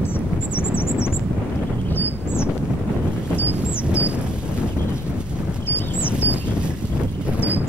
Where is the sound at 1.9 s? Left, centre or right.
Left.